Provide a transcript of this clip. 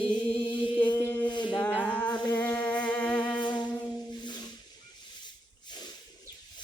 Ike dabe.